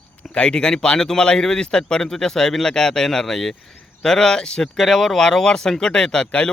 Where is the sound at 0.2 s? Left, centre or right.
Left.